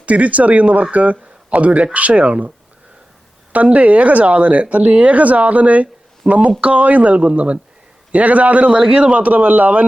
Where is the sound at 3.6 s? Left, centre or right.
Right.